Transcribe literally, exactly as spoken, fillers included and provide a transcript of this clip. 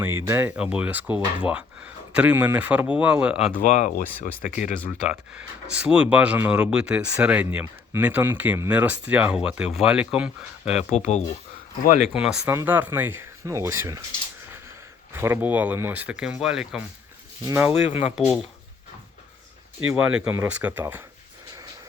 Йде обов'язково два. Три ми не фарбували, а два ось, ось такий результат. Слой бажано робити середнім, не тонким, не розтягувати валіком е, по полу. Валік у нас стандартний, ну ось він. Фарбували ми ось таким валіком, налив на пол і валіком розкатав.